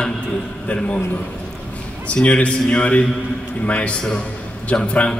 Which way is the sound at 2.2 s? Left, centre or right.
Left.